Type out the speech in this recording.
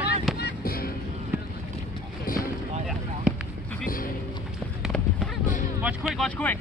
Watch quick, watch quick.